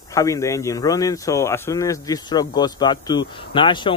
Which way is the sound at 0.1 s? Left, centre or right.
Centre.